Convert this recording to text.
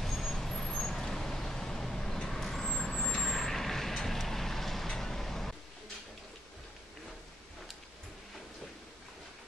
(no speech)